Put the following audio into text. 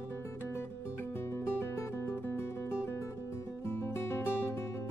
(no speech)